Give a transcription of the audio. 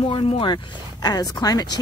More and more as climate change.